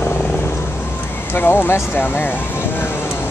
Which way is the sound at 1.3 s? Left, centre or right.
Left.